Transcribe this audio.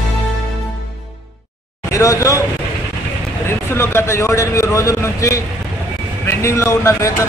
ఈరోజు రిమ్స్లో గత 7-8 రోజుల నుంచి పెండింగ్లో ఉన్న వేతన.